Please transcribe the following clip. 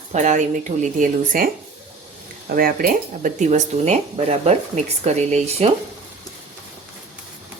ફરાળી મીઠું લીધેલું છે. હવે આપણે આ બધી વસ્તુને બરાબર મિક્સ કરી લઈશું.